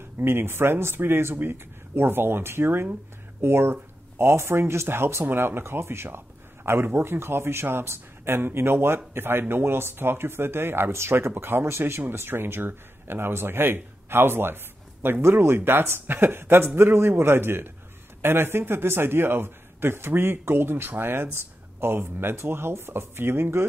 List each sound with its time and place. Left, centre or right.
0.2 s a man's voice: right